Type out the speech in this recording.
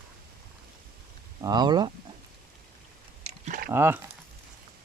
เอาละ อ่ะ